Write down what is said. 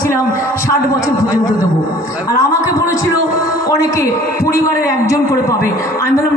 ছিলাম 60 বছর পর্যন্ত দেবো। আর আমাকে বলেছিল অনেকে পরিবারের একজন করে পাবে, আমি বললাম।